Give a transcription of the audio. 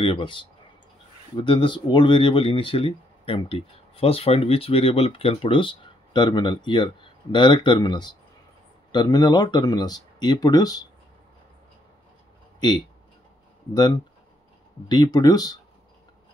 Variables. Within this old variable initially empty. First find which variable can produce terminal. Here direct terminals, terminal or terminals. A produce A, then D produce.